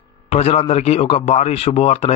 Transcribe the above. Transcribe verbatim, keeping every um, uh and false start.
ప్రజలందరికీ ఒక భారీ శుభవార్తను.